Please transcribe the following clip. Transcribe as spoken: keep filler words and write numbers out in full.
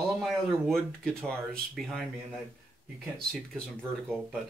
All of my other wood guitars behind me, and I, you can't see because I'm vertical, but